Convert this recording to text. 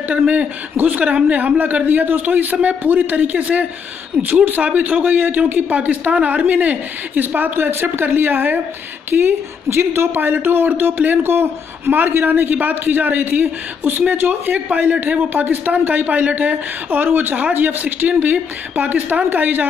Sector में घुसकर हमने हमला कर दिया। दोस्तों, इस समय पूरी तरीके से झूठ साबित हो गई है, क्योंकि पाकिस्तान आर्मी ने इस बात को एक्सेप्ट कर लिया है कि जिन दो पायलटों और दो प्लेन को मार गिराने की बात की जा रही थी, उसमें जो एक पायलट है वो पाकिस्तान का ही पायलट है और वो जहाज़ F-16 भी पाकिस्तान का ही जहाज़।